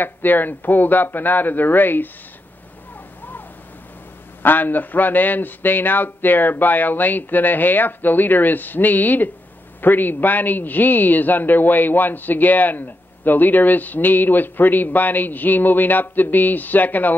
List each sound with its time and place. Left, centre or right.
0.0 s a man's voice: left
4.4 s a man's voice: left